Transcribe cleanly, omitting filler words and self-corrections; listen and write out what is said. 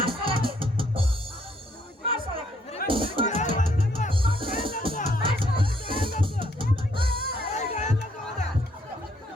মার শালাকে।